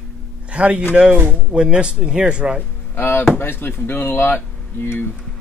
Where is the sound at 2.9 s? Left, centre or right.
Left.